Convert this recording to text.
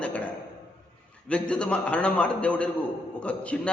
అక్కడ. వ్యక్తిగత హననం మాట దేవుడు ఎరుగు. ఒక చిన్న.